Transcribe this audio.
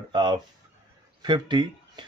50.